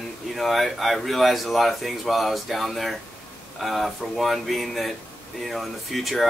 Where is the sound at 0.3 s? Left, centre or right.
Centre.